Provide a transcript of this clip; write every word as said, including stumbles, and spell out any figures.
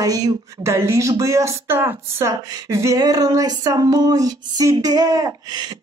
Да лишь бы остаться верной самой себе.